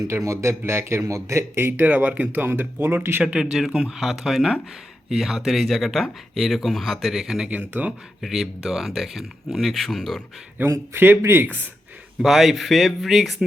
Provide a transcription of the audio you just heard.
প্রিন্টের মধ্যে, ব্ল্যাকের মধ্যে। এইটার আবার কিন্তু আমাদের পোলো টি শার্টের যেরকম হাত হয় না, এই হাতের এই জায়গাটা এইরকম হাতের এখানে কিন্তু রিপ দেওয়া, দেখেন অনেক সুন্দর। এবং ফেব্রিক্স ভাই, ফেব্রিক্স।